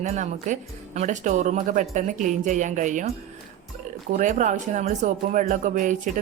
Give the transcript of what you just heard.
നമുക്ക് നമ്മുടെ സ്റ്റോർ റൂമൊക്കെ പെട്ടെന്ന് ക്ലീൻ ചെയ്യാൻ കഴിയും. കുറേ പ്രാവശ്യം നമ്മൾ സോപ്പും വെള്ളമൊക്കെ ഉപയോഗിച്ചിട്ട്.